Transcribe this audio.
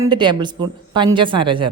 2 table spoon പഞ്ചസാര ചേർത്ത്.